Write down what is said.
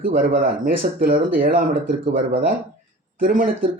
வருவதால், மேசத்திலிருந்து 7ஆம் இடத்திற்கு வருவதால் திருமணத்திற்கு